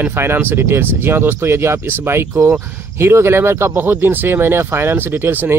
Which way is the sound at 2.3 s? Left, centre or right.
Right.